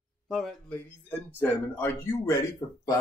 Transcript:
All right, ladies and gentlemen, are you ready for